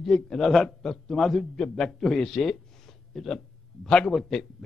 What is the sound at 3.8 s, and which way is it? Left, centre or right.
Speech, centre.